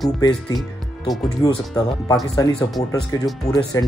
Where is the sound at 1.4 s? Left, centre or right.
Centre.